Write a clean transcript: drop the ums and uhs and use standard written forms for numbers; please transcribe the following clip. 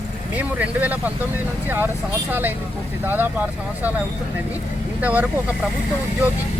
మేము 2019 నుంచి 6 సంవత్సరాలు అయింది పూర్తి, దాదాపు 6 సంవత్సరాలు అవుతున్నది. ఇంతవరకు ఒక ప్రభుత్వ ఉద్యోగి